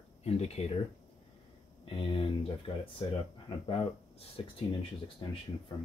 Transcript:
indicator, and I've got it set up on about 16 inches extension from